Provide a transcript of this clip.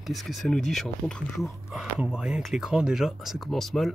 Qu'est-ce que ça nous dit? Je suis en contre-jour. On voit rien avec l'écran déjà, ça commence mal.